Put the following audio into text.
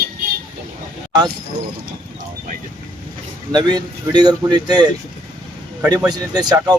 आज नवीन विडी घरकुल इथे खडी मशीन इथे शाखा.